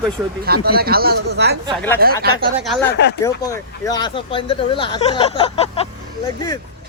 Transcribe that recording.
कशी होती? खाताना खाल्ला होता सांग. सगळा खाताना खाल्ला. ह्यो असं पंज ठेवलेला हाताला आता लगेच.